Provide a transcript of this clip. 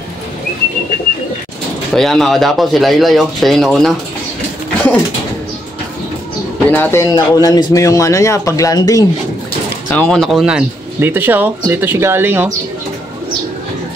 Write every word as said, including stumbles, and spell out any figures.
So yan mga kadapaw, si Laylay oh, siya yung nauna. Hindi natin nakunan mismo yung ano niya, paglanding. Saan ko nakunan? Dito siya oh, dito siya galing oh.